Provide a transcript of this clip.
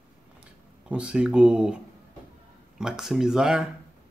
Consigo maximizar.